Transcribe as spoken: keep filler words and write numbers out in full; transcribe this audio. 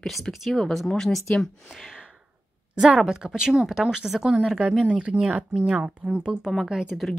Перспективы, возможности заработка. Почему? Потому что закон энергообмена никто не отменял. Вы помогаете другим.